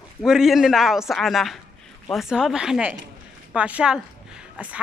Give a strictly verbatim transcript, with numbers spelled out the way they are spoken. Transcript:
Wariye nin ah u soconaa. Waa soo baxnay baashaal.